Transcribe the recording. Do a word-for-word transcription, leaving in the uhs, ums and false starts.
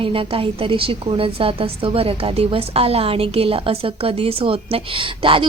ना काहीतरी शिकूनच जात असतो बरं का. दिवस आला आणि गेला असं कधीच होत नाही. त्या.